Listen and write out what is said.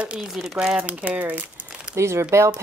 Easy to grab and carry. These are bell